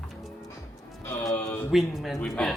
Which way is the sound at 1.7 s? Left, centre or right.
Centre.